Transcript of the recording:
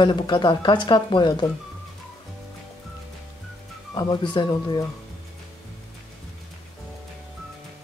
Böyle bu kadar. Kaç kat boyadın? Ama güzel oluyor.